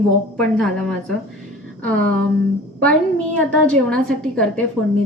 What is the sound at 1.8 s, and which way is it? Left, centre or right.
A woman's voice, centre.